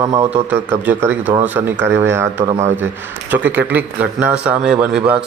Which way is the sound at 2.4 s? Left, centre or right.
Right.